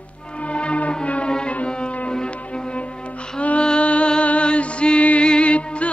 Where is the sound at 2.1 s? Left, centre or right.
Left.